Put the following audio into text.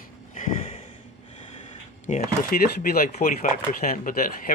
Yeah, so see, this would be like 45%, but that